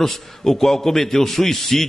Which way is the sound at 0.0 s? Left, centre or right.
Centre.